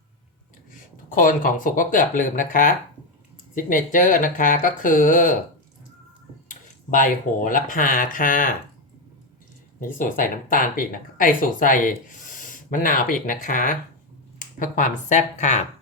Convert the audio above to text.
ทุกคนของสุก็เกือบลืมนะคะ signature นะคะก็คือ ใบโหระพาค่ะ นี่สูใส่น้ำตาลไปอีกนะคะไอ้สูใส่ มะนาวไปอีกนะคะ เพื่อความแซ่บค่ะ